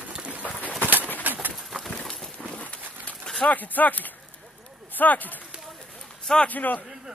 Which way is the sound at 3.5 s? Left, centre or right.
Left.